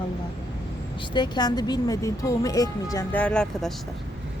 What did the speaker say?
Allah. İşte kendi bilmediğin tohumu ekmeyeceksin değerli arkadaşlar.